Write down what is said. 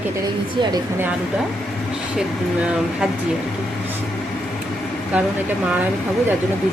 কেটে রেখেছি, আর এখানে আলুটা ভাজছি আর কি, কারণ এটা মা আর আমি খাবো, যার জন্য।